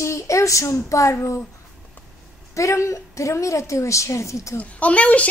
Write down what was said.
Si, eu son parvo, pero mira o teu exército. O meu.